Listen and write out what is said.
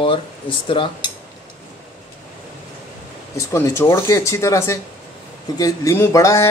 और इस तरह इसको निचोड़ के अच्छी तरह से, क्योंकि लीमू बड़ा है।